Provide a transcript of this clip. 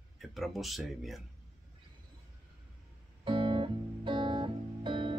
É para você, Viviane.